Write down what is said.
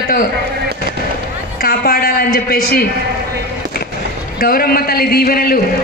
కాపాడాలని చెప్పేసి గౌరమ్మ తల్లి దీవెనలు.